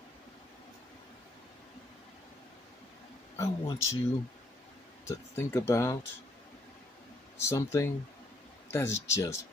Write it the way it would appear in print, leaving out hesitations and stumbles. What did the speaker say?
I want you to think about something that's just